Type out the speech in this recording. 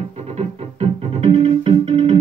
(no speech)